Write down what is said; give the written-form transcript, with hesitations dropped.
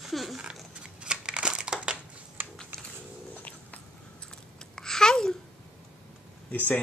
Hi. You saying